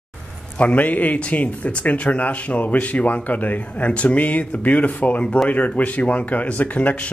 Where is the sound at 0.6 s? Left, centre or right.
Left.